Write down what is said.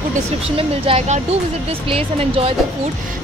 Description में मिल जाएगा। Do visit this place and enjoy the food.